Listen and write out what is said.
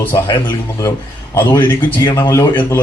സഹായം നൽകുന്നുണ്ടല്ലോ, അതുപോലെ എനിക്കും ചെയ്യണമല്ലോ എന്നുള്ള.